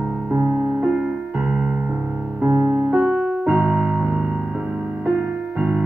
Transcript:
(no speech)